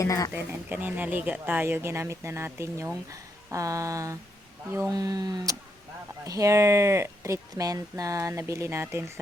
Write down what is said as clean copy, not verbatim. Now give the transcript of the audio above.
Natin. And kanina liga tayo, ginamit na natin yung hair treatment na nabili natin sa